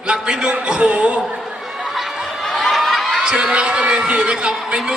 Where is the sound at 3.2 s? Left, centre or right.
Right.